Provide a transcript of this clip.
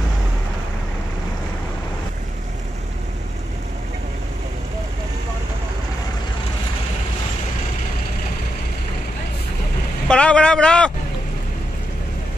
बढ़ाओ बढ़ाओ बढ़ाओ।